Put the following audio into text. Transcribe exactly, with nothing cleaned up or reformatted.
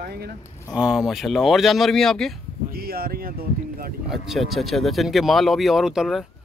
आएंगे ना। हाँ माशाल्लाह। और जानवर भी हैं आपके? जी आ रही हैं दो तीन गाड़ियाँ। अच्छा अच्छा अच्छा अच्छा इनके माल अभी और उतर रहा है।